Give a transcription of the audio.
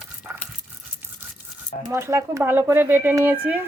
মশলা খুব ভালো করে বেটে নিয়েছি।